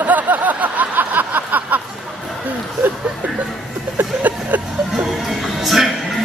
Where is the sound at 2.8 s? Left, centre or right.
Right.